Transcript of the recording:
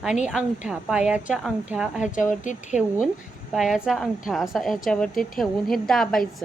आणि अंगठा, पायाच्या अंगठा ह्याच्यावरती ठेवून, पायाचा अंगठा असा ह्याच्यावरती ठेवून हे दाबायचं.